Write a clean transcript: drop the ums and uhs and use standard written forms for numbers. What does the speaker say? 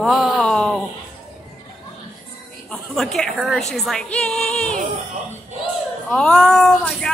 Oh. Oh, look at her. She's like, yay! Oh my